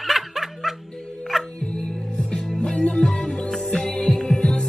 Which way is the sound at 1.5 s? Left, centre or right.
Left.